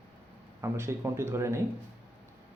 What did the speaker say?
আমরা সেই কোণটি ধরে নিই।